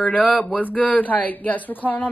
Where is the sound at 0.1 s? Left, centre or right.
Left.